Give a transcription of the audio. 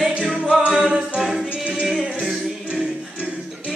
Make you wanna stop.